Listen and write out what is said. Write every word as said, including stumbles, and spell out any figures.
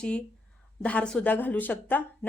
धारसुद्धा घालू शकता.